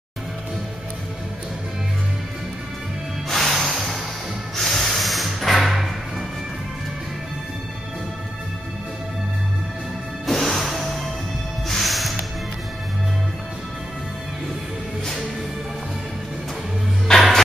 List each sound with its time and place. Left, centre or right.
3.3 s music: centre
4.6 s spray: centre
5.6 s music: centre
10.2 s music: centre
17.1 s music: centre